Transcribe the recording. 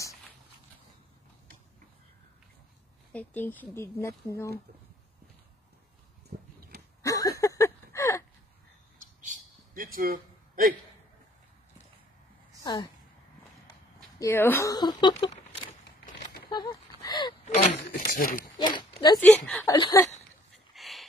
I think she did not know. You too. Hey. Ah. Yo. Oh, it's heavy. Yeah, that's it.